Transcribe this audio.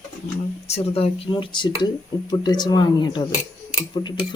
ചെറുതാക്കി മുറിച്ചിട്ട് ഉപ്പിട്ട് വെച്ച് മാങ്ങ കേട്ടോ. അത് ഉപ്പിട്ടിട്ട്.